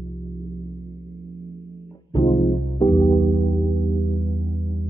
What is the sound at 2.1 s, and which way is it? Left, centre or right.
Music, left.